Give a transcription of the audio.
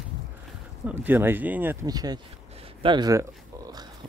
Ну, день рождения отмечать. Также.